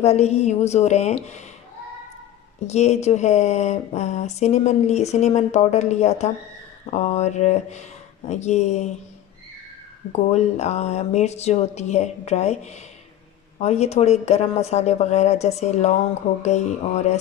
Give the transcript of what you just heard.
वाले ही यूज़ हो रहे हैं। ये जो है सिनेमन पाउडर लिया था और ये गोल मिर्च जो होती है ड्राई, और ये थोड़े गरम मसाले वगैरह जैसे लौंग हो गई और।